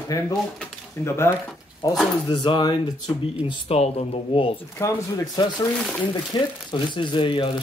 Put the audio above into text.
Handle in the back also is designed to be installed on the walls. It comes with accessories in the kit. So this is the